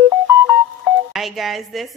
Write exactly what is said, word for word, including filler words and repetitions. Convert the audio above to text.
Alright guys, this